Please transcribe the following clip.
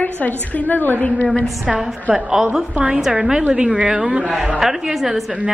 So I just cleaned the living room and stuff, but all the finds are in my living room. I don't know if you guys know this, but